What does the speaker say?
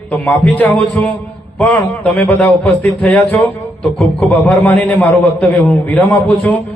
તો માફી ચાહું છું, પણ તમે બધા ઉપસ્થિત થયા છો તો ખૂબ ખૂબ આભાર માનીને મારું વક્તવ્ય હું વિરામ આપું છું.